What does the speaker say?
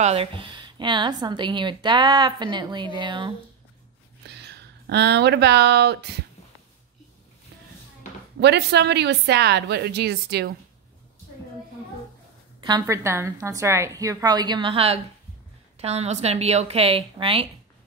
Father. Yeah, that's something he would definitely do. What if somebody was sad? What would Jesus do? Comfort them. That's right. He would probably give them a hug. Tell them it was going to be okay, right?